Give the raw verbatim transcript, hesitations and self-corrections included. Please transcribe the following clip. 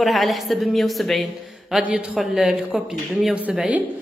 راه على حسب مية وسبعين، غادي يدخل ال copie ب مية وسبعين.